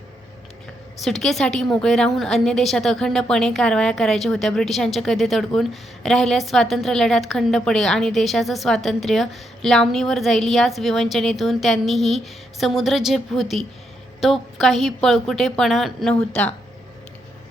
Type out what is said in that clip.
सुटकेसाठी मोकळे राहून अन्य देशात अखंडपणे कारवाया करायच्या होत्या. ब्रिटिशांच्या कैदेत अडकून राहिल्यास स्वातंत्र्यलढ्यात खंड पडेल आणि देशाचं स्वातंत्र्य लांबणीवर जाईल, याच विवंचनेतून त्यांनी ही समुद्रझेप होती. तो काही पळपुटेपणा नव्हता.